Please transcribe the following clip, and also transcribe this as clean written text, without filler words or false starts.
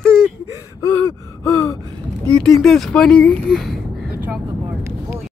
Do you think that's funny? A chocolate bar.